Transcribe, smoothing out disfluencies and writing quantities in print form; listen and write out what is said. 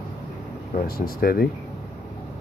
Nice and steady.